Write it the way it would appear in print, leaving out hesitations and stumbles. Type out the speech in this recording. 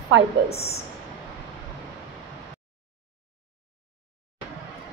Fibers.